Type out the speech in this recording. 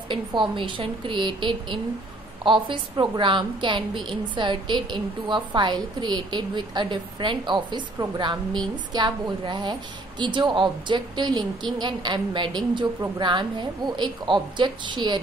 Information created in Office program can be inserted into a file created with a different Office program. Means क्या बोल रहा है कि जो object linking and embedding जो programme है वो एक ऑब्जेक्ट शेयरिंग।